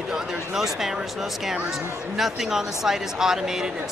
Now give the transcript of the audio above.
There's no spammers, no scammers. Nothing on the site is automated. It's